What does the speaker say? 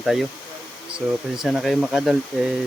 Tayo. So pasensya na kayo mga kadol. Eh,